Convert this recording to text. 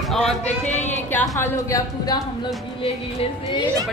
और देखिए ये क्या हाल हो गया पूरा, हम लोग गीले गीले से।